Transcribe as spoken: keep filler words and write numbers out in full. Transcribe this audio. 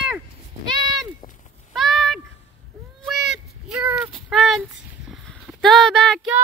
In back with your friends. The backyard.